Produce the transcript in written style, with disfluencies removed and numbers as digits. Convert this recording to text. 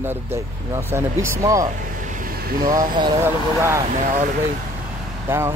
Another day. You know what I'm saying? And be smart. You know, I had a hell of a ride, man, all the way down.